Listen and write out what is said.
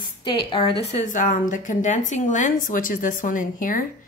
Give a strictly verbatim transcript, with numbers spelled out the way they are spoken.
State, or this is um, the condensing lens, which is this one in here.